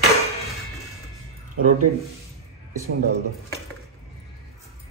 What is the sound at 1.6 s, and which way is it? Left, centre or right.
Speech, right.